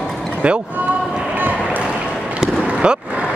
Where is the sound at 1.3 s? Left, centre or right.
Right.